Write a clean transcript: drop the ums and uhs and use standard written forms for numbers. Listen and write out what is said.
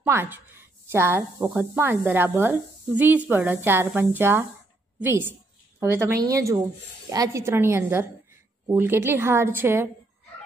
5. 4 વખત 5 બરાબર 20 પડે. 4 પંચા 20. હવે તમે અહીંયા જુઓ કે આ ચિત્રની અંદર કુલ કેટલી હાર છે?